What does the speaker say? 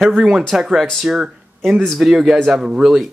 Hey everyone, TechRax here. In this video, guys, I have a really